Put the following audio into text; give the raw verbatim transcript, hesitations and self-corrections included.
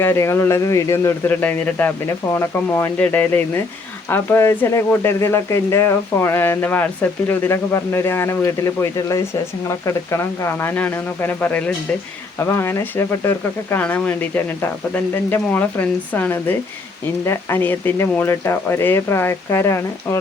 കാര്യങ്ങളുള്ളത് video ഒന്നും എടുത്തിട്ടുണ്ടായിരുന്നില്ല കേട്ടോ. പിന്നെ ഫോണൊക്കെ മോന്റെ ഇടയിലേന്ന്. അപ്പോൾ ചില കൂട്ടുകാരികളൊക്കെ എന്റെ ഫോൺ എന്താ വാട്സപ്പിലും ഇതിലൊക്കെ പറഞ്ഞവർ അങ്ങനെ വീട്ടിൽ പോയിട്ടുള്ള വിശേഷങ്ങളൊക്കെ എടുക്കണം, കാണാനാണ് എന്നൊക്കെ അങ്ങനെ പറയലുണ്ട്. അപ്പോൾ അങ്ങനെ ഇഷ്ടപ്പെട്ടവർക്കൊക്കെ കാണാൻ വേണ്ടിയിട്ടാണ് കേട്ടോ. അപ്പോൾ തന്നെ എന്റെ മോളെ ഫ്രണ്ട്സാണിത്. എന്റെ അനിയത്തിന്റെ മോളിട്ട ഒരേ പ്രായക്കാരാണ്.